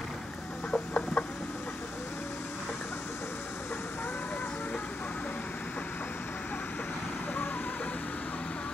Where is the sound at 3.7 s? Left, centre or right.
Left.